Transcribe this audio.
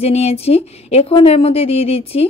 নিয়েছি। এখন এর মধ্যে দিয়ে দিচ্ছি।